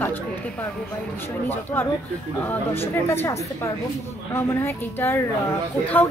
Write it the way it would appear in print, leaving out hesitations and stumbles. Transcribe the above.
কাজ করতে পারবো বা এই বিষয় নিয়ে যত আরও দর্শকের কাছে আসতে পারবো, আমার মনে হয় এটার কোথাও।